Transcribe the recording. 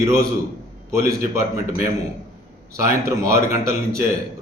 ఈరోజు police department మేము సాయంత్రం 6 గంటల నుంచే.